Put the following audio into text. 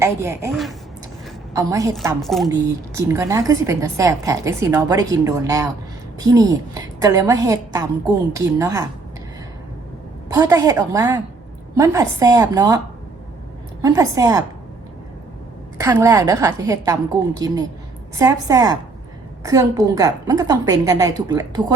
ไอเดีย เอ๊ะ เอามาเฮ็ดตำกุ้งดีกินก่อนนะ คือสิเป็นตาแซ่บแท้จั่งซี้เนาะ บ่ได้กินโดนแล้ว ทีนี้ก็เลยมาเฮ็ดตำกุ้งกินเนาะค่ะ พอแต่เฮ็ดออกมา มันผัดแซ่บเนาะ มันผัดแซ่บ ครั้งแรกเด้อค่ะที่เฮ็ดตำกุ้งกินนี่ แซ่บแซ่บ เครื่องปรุงก็มันก็ต้องเป็นกันได้ทุกคน